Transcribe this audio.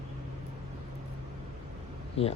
Yeah.